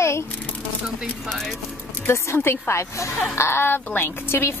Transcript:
Something 5. The something 5. Blank. To be